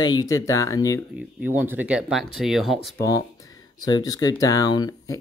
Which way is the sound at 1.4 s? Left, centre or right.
Centre.